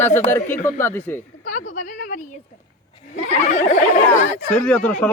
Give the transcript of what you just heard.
আছে তার কি কোত না দিছে? শরীর।